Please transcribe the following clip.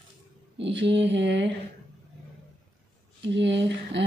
ये है, ये।